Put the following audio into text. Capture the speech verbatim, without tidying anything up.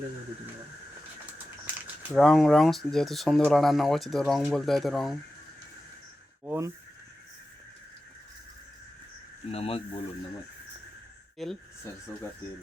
রং রং যেহেতু সন্ধ্যেবেলা রান্না করছি তো রং বলতে হয় তো রং। কোন नमक बोलो, नमक। তেল। सरसों का तेल।